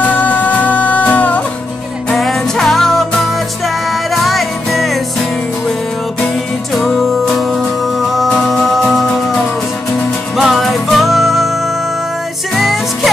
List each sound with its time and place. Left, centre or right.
0.0 s music: centre
2.0 s music: centre
6.7 s music: centre
10.3 s music: centre